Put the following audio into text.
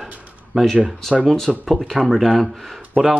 Measure. So once I've put the camera down, what I'll